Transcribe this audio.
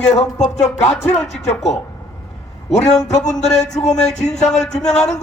헌법적 가치를 지켰고 우리는 그분들의 죽음의 진상을 규명하는.